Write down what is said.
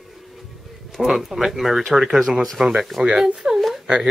Hold on, my retarded cousin wants the phone back. Oh, God. All right, here.